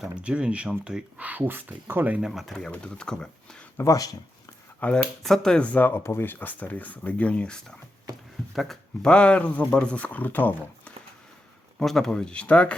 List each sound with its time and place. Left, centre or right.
0.2 s speech: centre
1.2 s speech: right
2.2 s speech: centre
2.7 s speech: centre
3.8 s speech: left
4.8 s speech: left
5.2 s speech: centre
5.6 s speech: left
5.9 s speech: left; by 7.8 s centre
8.5 s speech: centre
9.0 s speech: centre
11.8 s speech: centre